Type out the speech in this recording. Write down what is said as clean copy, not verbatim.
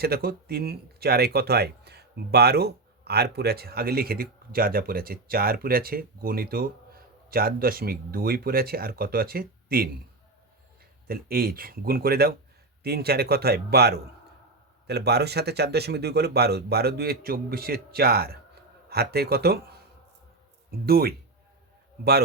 দেখো 3 4 কত হয়? 12। আর পড়ে আছে, আগে লিখে দিই যা যা পড়ে আছে। 4 পড়ে আছে, গণিত 4.2 পড়ে আছে, আর কত আছে? 3। তাহলে এইচ গুণ করে দাও, 3 4 কত হয়? 12। তাহলে 12-র সাথে 4.2 করলে 12, 12 2 24-এ 4, হাতে কত? 2, 12।